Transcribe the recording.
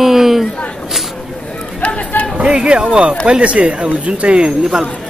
के अब पहिले से अब जुन चाहिँ नेपाल।